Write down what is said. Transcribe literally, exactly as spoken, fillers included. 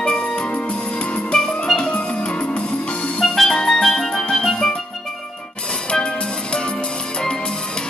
(no speech)